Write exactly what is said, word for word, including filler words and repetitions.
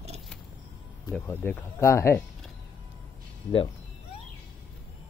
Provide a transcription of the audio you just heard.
देखो देखो कहाँ है, देखो।